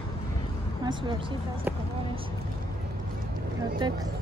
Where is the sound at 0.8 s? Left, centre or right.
Centre.